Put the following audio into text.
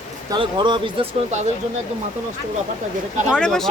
যারা ঘরোয়া বিজনেস করেন তাদের জন্য একদম মাথা নষ্ট করে অফার থাকবে। এটা কালার ঘরে বসে।